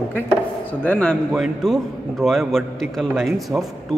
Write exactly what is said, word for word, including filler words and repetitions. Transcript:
Okay, so then I am going to draw a vertical lines of two.